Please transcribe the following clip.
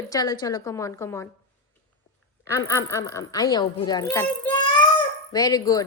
ચાલો ચાલો, come on, come on. આમ આમ આમ આમ, અહીંયા ઊભું રહેવાનું કાન. Very good.